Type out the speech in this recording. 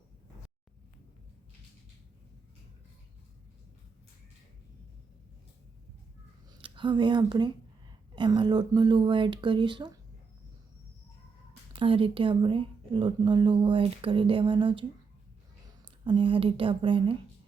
હવે આપણે એમાં લોટનો લુવો એડ કરીશું. આ રીતે આપણે લોટનો લુવો એડ કરી દેવાનો છે અને આ રીતે આપણે એને